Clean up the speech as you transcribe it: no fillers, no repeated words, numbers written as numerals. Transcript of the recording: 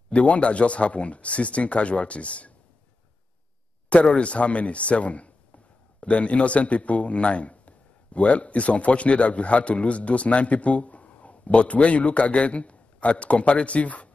The one that just happened, 16 casualties. Terrorists, how many? 7. Then innocent people, 9. Well, it's unfortunate that we had to lose those 9 people. But when you look again at comparative